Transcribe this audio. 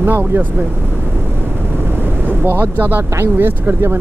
हो गया उसमें, तो बहुत ज़्यादा टाइम वेस्ट कर दिया मैंने।